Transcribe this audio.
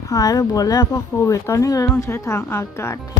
หายไปหมดแล้วเพราะโควิดตอนนี้เลยต้องใช้ทางอากาศแท